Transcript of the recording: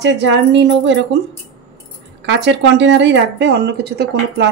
Jar নিয়ে নেবো, এরকম কাচের কন্টেনারেই রাখবে, অন্য কিছুতে কোনো।